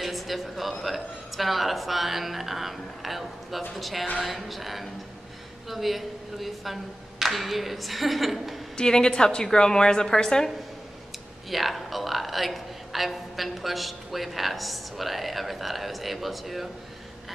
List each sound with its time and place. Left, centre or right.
0.0 s a sound: centre
0.8 s a man's voice: centre
8.7 s a woman's voice: centre
11.5 s a man's voice: centre